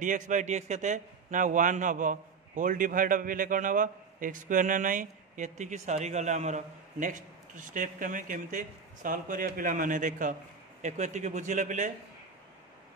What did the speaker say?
Dx by dx କେତେ ନା 1 ହେବ। ହୋଲ୍ ଡିଭାଇଡ଼ ପିଲେ କ'ଣ ହେବ? ଏକ୍ସ ସ୍କୋୟାର ନା ନାହିଁ? ଏତିକି ସରିଗଲା ଆମର। ନେକ୍ସଟ ଷ୍ଟେପ୍ ଆମେ କେମିତି ସଲ୍ଭ କରିବା ପିଲାମାନେ ଦେଖ। ଏକୁ ଏତିକି ବୁଝିଲେ ପିଲେ?